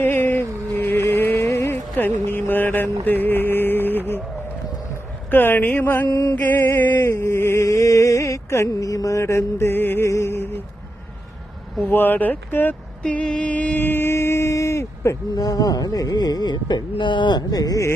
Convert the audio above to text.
കന്നിമടന്തേ കണിമങ്കേ കന്നിമടന്തേ വടക്കത്തി പെണ്ണാളേ പെണ്ണാളേ.